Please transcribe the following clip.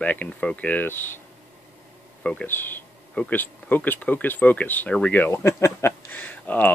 Back in focus. Focus. Hocus, hocus, pocus, focus. There we go.